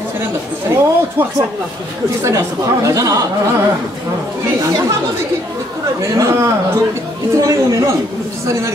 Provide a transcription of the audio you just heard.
세련다. 오, 좋아, 좋아. 픽살이 났어. 나잖아. 이게 안 돼. 왜냐면 저 베트남에 오면은 픽살이 나기.